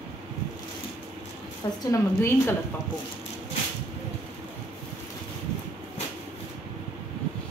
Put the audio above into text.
First நம்ம green colour பார்ப்போம்.